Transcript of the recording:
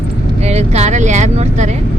ಕಾರಲ್ಲಿ ಯಾರು ನೋಡ್ತಾರೆ?